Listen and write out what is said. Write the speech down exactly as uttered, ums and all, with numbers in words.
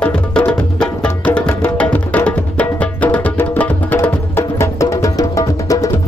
(no speech)